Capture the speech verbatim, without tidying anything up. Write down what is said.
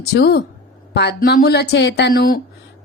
పద్మముల చేతను.